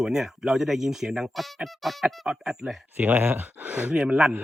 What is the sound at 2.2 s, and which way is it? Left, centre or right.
Speech, centre.